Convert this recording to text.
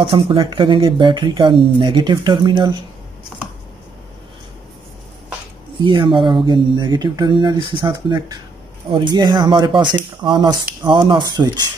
हम कनेक्ट करेंगे बैटरी का नेगेटिव टर्मिनल। ये हमारा हो गया नेगेटिव टर्मिनल इसके साथ कनेक्ट। और ये है हमारे पास एक on off switch.